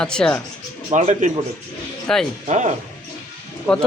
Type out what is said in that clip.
আচ্ছা। মালটাই তো ইম্পর্টেন্ট। তাই? হ্যাঁ। কত?